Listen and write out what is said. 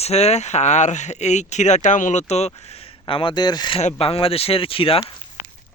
আর এই ক্ষীরাটা মূলত আমাদের বাংলাদেশের ক্ষীরা।